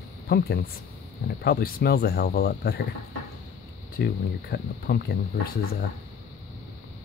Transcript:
pumpkins. And it probably smells a hell of a lot better too when you're cutting a pumpkin versus a